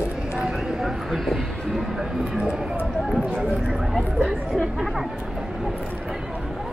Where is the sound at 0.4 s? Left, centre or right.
Centre.